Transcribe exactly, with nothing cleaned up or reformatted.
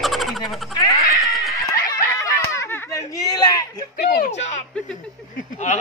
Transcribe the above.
อย่างนี้แหละที่ผมชอบ